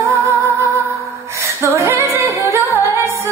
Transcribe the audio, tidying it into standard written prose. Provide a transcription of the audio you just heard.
너를 지우려 할 수.